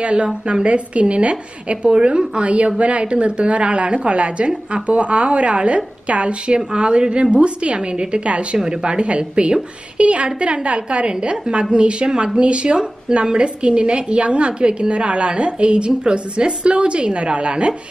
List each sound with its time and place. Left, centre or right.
0.0 s a woman's voice: right
2.0 s a woman's voice: right
2.4 s a woman's voice: right